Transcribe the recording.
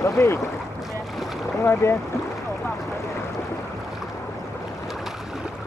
隔壁，另外一边。